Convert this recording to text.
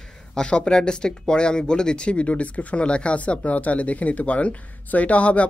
আর শপের অ্যাড্রেসটা একটু পরে আমি বলে দিচ্ছি, ভিডিও ডিসক্রিপশনে লেখা আছে, আপনারা চাইলে দেখে নিতে পারেন। সো এটা হবে।